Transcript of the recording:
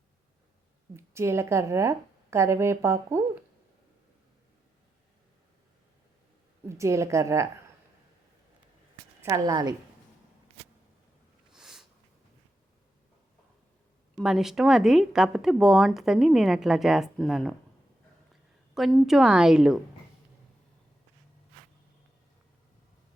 జీలకర్ర, కరివేపాకు, జీలకర్ర చల్లాలి. మన ఇష్టం అది, కాకపోతే బాగుంటుందని నేను అట్లా చేస్తున్నాను. కొంచెం ఆయిల్.